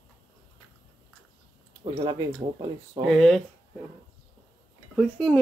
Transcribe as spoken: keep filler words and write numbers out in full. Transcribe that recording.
Hoje eu lavei roupa, lençol. É. Foi assim mesmo.